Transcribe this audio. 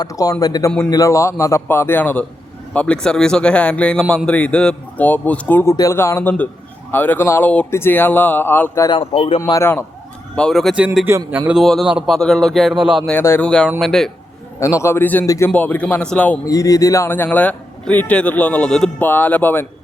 കോൺവെൻറ്റിന്റെ മുന്നിലുള്ള നടപ്പാതയാണത്. Public സർവീസൊക്കെ handle ചെയ്യുന്ന മന്ത്രി, ഇത് സ്കൂൾ കുട്ടികൾ കാണുന്നുണ്ട്. അവരൊക്കെ നാളെ വോട്ട് ചെയ്യാനുള്ള ആൾക്കാരാണ്, പൗരന്മാരാണ്. അപ്പോൾ അവരൊക്കെ ചിന്തിക്കും, ഞങ്ങളിതുപോലെ നടപ്പാതകളിലൊക്കെ ആയിരുന്നല്ലോ അന്ന്, ഏതായിരുന്നു ഗവൺമെൻറ് എന്നൊക്കെ അവർ ചിന്തിക്കുമ്പോൾ അവർക്ക് മനസ്സിലാവും ഈ രീതിയിലാണ് ഞങ്ങളെ ട്രീറ്റ് ചെയ്തിട്ടുള്ളത് എന്നുള്ളത്. ഇത് ബാലഭവൻ.